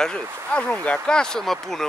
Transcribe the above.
Ajung acasă, mă pun.